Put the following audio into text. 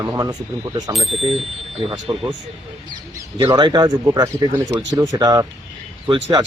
মহামান্য সুপ্রিম কোর্টের সামনে থেকে আমি ভাস্কর ঘোষ। যে লড়াইটা যোগ্য প্রার্থীদের জন্য চলছিল সেটা চলছে।